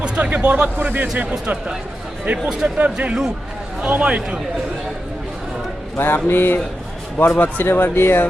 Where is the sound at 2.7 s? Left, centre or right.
Right.